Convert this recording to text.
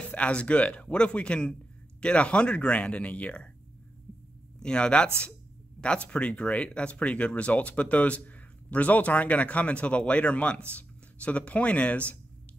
As good? What if we can get 100 grand in a year? You know, that's pretty great. That's pretty good results, but those results aren't going to come until the later months. So the point is,